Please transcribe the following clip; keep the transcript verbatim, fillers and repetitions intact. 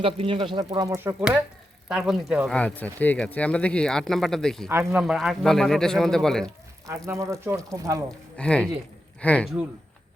তিনজনের সাথে পরামর্শ করে তারপর নিতে হবে। আচ্ছা, ঠিক আছে, আমরা দেখি আট নাম্বারটা দেখি। আট নাম্বার, আট নাম্বার বলেন, এটা সম্বন্ধে বলেন। আট নাম্বারটা চোর খুব ভালো। হ্যাঁ এই যে হ্যাঁ ঝুল।